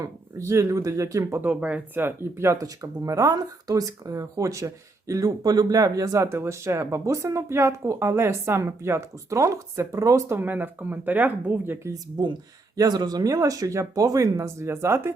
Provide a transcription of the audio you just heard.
Є люди, яким подобається і п'яточка бумеранг, хтось хоче і полюбляє в'язати лише бабусину п'ятку, але саме п'ятку стронг — це просто в мене в коментарях був якийсь бум. Я зрозуміла, що я повинна зв'язати.